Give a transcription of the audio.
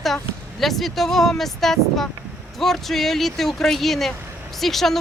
Для світового мистецтва, творчої еліти України, всіх шанувальників.